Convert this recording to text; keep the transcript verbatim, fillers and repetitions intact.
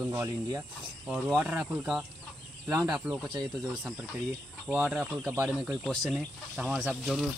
Bengal, India. और water Apple का plant आप लोगों को चाहिए तो जरूर संपर्क करिए। वाटर एप्पल के बारे में कोई क्वेश्चन है तो हमारे साथ जरूर।